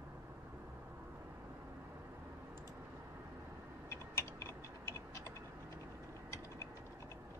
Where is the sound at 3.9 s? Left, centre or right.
Left.